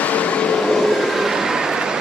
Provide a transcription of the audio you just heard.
(no speech)